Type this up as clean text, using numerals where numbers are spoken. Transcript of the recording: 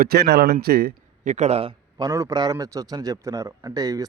వచ్చే నెల నుంచి ఇక్కడ పనులు ప్రారంభించవచ్చని చెప్తున్నారు. అంటే ఈ